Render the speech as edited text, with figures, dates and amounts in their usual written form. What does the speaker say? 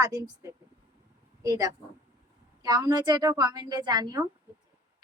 খাদিমস থেকে। এই দেখো কেমন হয়েছে এটা কমেন্টে জানিও।